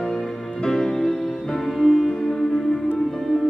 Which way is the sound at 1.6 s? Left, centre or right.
Centre.